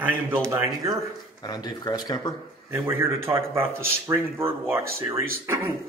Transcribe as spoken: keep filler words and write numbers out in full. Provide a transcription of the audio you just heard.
I am Bill Deininger. And I'm Dave Graskemper. And we're here to talk about the Spring Bird Walk Series.